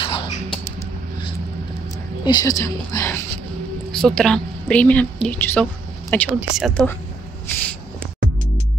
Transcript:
И все такое. С утра. Время 9 часов. Начало 10-го.